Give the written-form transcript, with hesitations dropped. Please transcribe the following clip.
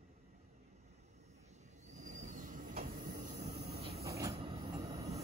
(no speech)